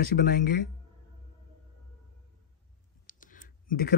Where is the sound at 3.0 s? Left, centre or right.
Left.